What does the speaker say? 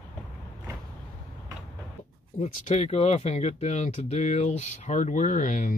Let's take off and get down to Dale's Hardware and